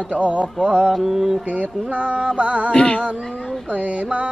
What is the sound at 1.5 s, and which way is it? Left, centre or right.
Music, right.